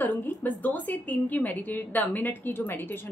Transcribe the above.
करूंगी, बस 2 से 3 की मिनट की जो मेडिटेशन।